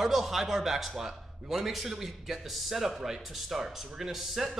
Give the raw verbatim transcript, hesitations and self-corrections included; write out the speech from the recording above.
Barbell high bar back squat, we wanna make sure that we get the setup right to start. So we're gonna set the